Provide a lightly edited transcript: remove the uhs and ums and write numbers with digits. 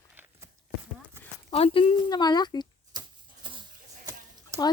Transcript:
Ontin na malaki.